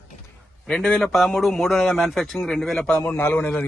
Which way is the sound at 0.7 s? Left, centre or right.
Centre.